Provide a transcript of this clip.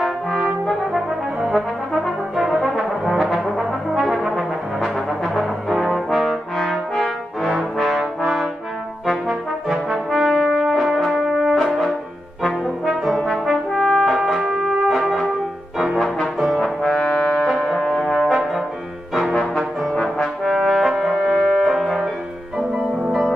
(no speech)